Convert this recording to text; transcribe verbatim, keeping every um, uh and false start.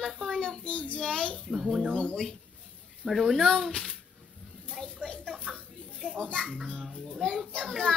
Marunong, P J. Mahunong. Uy. Marunong. Bay ko ito ah. Oh, Ganda. sinawa. Ganda.